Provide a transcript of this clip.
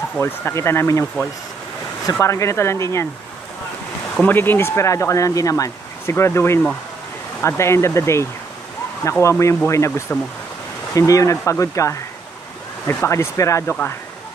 Falls, nakita namin yung falls. So parang ganito lang din yan. Kung magiging desperado ka na lang din naman, siguraduhin mo, at the end of the day, nakuha mo yung buhay na gusto mo. Hindi yung nagpagod ka, nagpakadesperado ka.